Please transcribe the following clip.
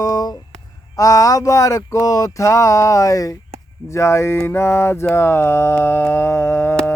আবার কোথায় যাই না যায়।